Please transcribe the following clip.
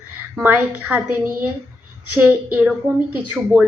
Mic হাতে নিয়ে সে এরকমই কিছু।